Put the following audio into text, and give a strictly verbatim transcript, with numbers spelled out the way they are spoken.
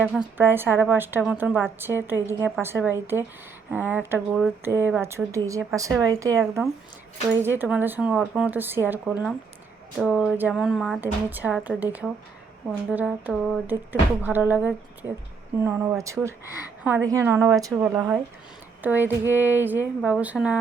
এখন প্রায় সাড়ে পাঁচটার মতন বাজছে। তো এইদিকে পাশের বাড়িতে একটা গরুতে বাছুর দিয়েছে, পাশের বাড়িতে একদম। তো এই যে তোমাদের সঙ্গে অল্প মতো শেয়ার করলাম। তো যেমন মা তেমনি ছা, তো দেখো বন্ধুরা, তো দেখতে খুব ভালো লাগে ননবাছুর, আমাদের এখানে ননবাছুর বলা হয়। তো এদিকে এই যে বাবুসোনা।